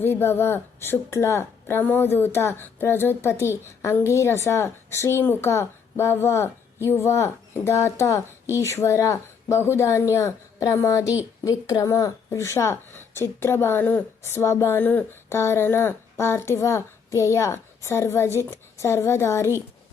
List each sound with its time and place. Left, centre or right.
0.0 s speech: left